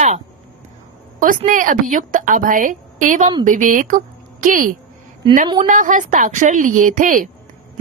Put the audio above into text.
उसने अभियुक्त अभय एवं विवेक के नमूना हस्ताक्षर लिए थे।